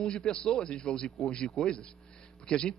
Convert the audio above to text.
Unge pessoas, a gente vai ungir coisas. Porque a gente